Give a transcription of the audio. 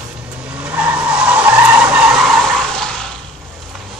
(no speech)